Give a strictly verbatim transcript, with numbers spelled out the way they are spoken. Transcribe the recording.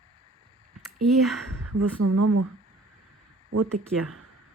І в основному отаке.